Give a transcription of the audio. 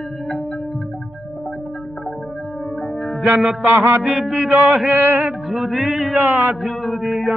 যেন তাহারি বিরহে ঝুরিয়া ঝুরিয়া।